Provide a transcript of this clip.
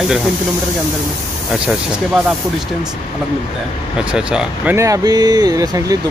3 kilometre के अंदर में। अच्छा। उसके बाद आपको डिस्टेंस अलग मिलता है। अच्छा। मैंने अभी रिसेंटली।